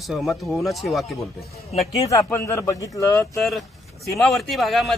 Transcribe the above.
सहमत होऊनच हे वाक्य बोलतोय. नक्कीच आपण जर बघितलं तर सीमावर्ती भागामध्ये.